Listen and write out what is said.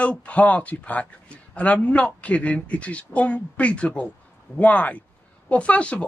Party Pack, and I'm not kidding, it is unbeatable. Why? Well, first of